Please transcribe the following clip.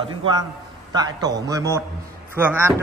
Tuyên Quang tại tổ 11, phường An.